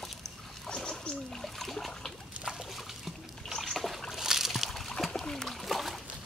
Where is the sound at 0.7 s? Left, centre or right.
Left.